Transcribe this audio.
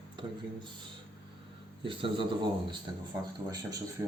Tak więc jestem zadowolony z tego faktu. Właśnie przed chwilą.